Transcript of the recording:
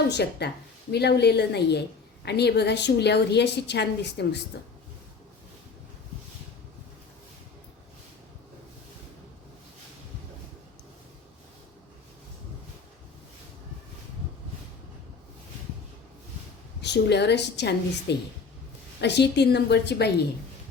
लावू शकता, मी लावलेलं नाही आहे. आणि हे बघा, शिवल्यावर ही अशी छान दिसते मस्त. शिवल्यावर अशी छान दिसते ही. अशी 3 नंबरची बाही आहे.